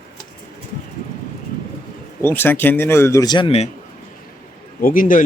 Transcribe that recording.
Oğlum sen kendini öldüreceksin mi? O gün de öyle.